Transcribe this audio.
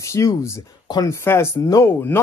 Refuse, confess, no, not.